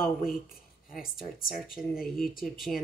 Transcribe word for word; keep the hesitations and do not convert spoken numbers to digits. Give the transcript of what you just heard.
All week, I start searching the YouTube channel.